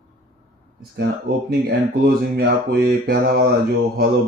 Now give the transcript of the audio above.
इसका opening and closing में आपको ये पहला वाला जो हॉलो।